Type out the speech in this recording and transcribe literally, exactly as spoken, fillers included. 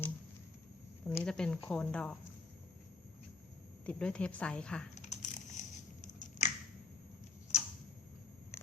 ตรงนี้จะเป็นโคนดอก ติดด้วยเทปใสค่ะ